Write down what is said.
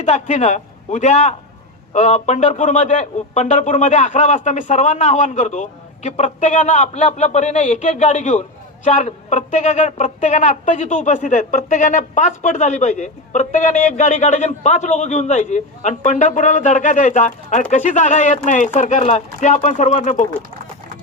ताकदीनं उद्या पंढरपूरमध्ये 11 वाजता मी सर्वांना आवाहन करतो की प्रत्येकानं आपल्या आपल्या परीने एक एक गाडी घेऊन चार प्रत्येकानं आत्ता जिथं उपस्थित आहेत प्रत्येकाने 5 पट झाली पाहिजे. प्रत्येकाने एक गाडी काढायची आणि 5 लोक घेऊन जायची आणि पंढरपुराला धडका द्यायचा आणि कशी जागा येत नाही सरकारला ते आपण सर्वांना बघू.